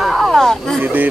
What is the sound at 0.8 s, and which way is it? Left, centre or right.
Speech, right.